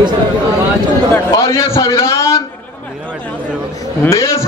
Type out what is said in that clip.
और ये संविधान देश।